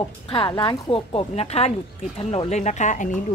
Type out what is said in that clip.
ค่ะร้านครัวกบนะคะอยู่ติดถนนเลยนะคะ อันนี้ดู